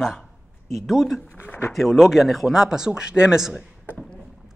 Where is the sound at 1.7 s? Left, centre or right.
Centre.